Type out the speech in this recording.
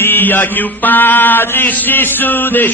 Dia que o padre Cícero deixou.